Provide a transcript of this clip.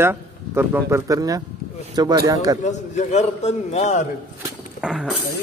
Ya, torque converternya coba diangkat. Jakarta narik.